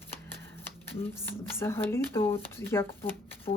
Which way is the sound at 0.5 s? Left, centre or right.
Centre.